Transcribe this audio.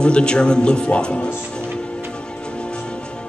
The German Luftwaffe.